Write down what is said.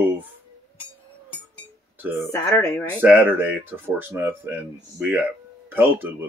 To Saturday, right? Saturday to Fort Smith, and we got pelted with